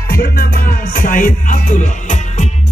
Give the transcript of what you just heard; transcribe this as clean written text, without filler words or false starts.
Bernama Said Abdullah.